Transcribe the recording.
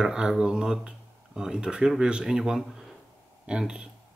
I will not interfere with anyone, and